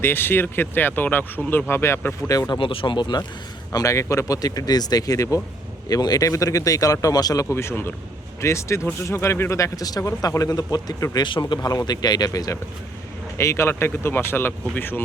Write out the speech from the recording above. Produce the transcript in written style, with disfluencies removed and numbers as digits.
দেশের ক্ষেত্রে এতটা সুন্দরভাবে আপনার ফুটে ওঠার মতো সম্ভব না। আমরা এক এক করে প্রত্যেকটি ড্রেস দেখিয়ে দেবো এবং এটার ভিতরে কিন্তু এই কালারটাও মাশাআল্লাহ খুবই সুন্দর। ড্রেসটি ধৈর্য সহকারে ভিডিও দেখার চেষ্টা করুন, তাহলে কিন্তু প্রত্যেকটা ড্রেস সম্পর্কে ভালো মতো একটি আইডিয়া পেয়ে যাবেন। এই কালারটা কিন্তু মাশাআল্লাহ খুবই সুন্দর।